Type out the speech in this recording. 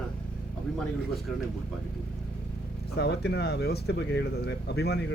ಅಭಿಮಾನಿಗಳಿಗೋಸ್ಕರನೇ ಮುಡುಪಾಗಿಟ್ಟಿದ್ದೀವಿ. So ಅವತ್ತಿನ ವ್ಯವಸ್ಥೆ ಬಗ್ಗೆ ಹೇಳೋದಾದ್ರೆ ಅಭಿಮಾನಿಗಳು.